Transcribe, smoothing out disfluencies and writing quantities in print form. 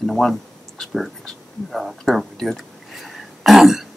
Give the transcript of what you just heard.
In the one experiment we did.